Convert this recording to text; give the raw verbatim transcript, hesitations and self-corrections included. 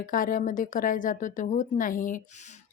कार्यामध्ये करायला जातो ते होत नाही.